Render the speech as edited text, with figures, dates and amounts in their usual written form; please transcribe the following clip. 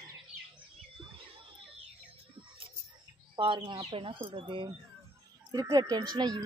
பாருங்க. அப்புறம் என்ன சொல்கிறது, இருக்கிற டென்ஷனில்.